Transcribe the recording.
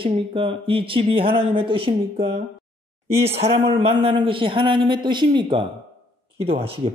뜻입니까? 이 집이 하나님의 뜻입니까? 이 사람을 만나는 것이 하나님의 뜻입니까? 기도하시기.